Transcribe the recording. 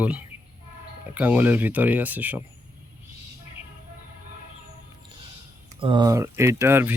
এক আঙুলের ভিতরেই আছে সব। আর এটার।